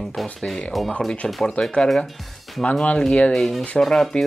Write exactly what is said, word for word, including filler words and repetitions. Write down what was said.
De, o mejor dicho, el puerto de carga, manual, guía de inicio rápido.